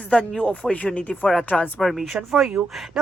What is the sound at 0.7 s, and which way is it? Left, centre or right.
Speech, left.